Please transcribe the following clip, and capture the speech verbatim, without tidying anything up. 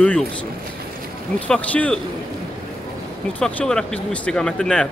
Böyük olsun. Mutfakçı mutfakçı olaraq biz bu istiqamətdə nə